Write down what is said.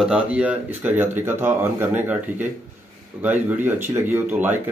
बता दिया इसका यह तरीका था ऑन करने का, ठीक है। तो गाइस वीडियो अच्छी लगी हो तो लाइक।